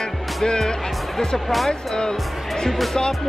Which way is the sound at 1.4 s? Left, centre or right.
Centre.